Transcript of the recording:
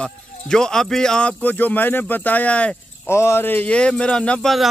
जो अभी आपको जो मैंने बताया है, और ये मेरा नंबर।